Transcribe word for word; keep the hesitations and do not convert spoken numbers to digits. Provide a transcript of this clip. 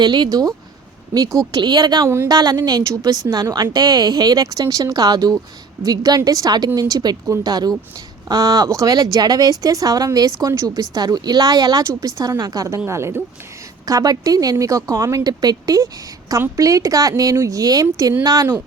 తెలీదు, మీకు క్లియర్గా ఉండాలని నేను చూపిస్తున్నాను. అంటే హెయిర్ ఎక్స్టెన్షన్ కాదు, విగ్ అంటే స్టార్టింగ్ నుంచి పెట్టుకుంటారు. ఒకవేళ జడ వేస్తే సవరం వేసుకొని చూపిస్తారు. ఇలా ఎలా చూపిస్తారో నాకు అర్థం కాలేదు. కాబట్టి నేను మీకు ఒక కామెంట్ పెట్టి కంప్లీట్గా నేను ఏం తిన్నాను.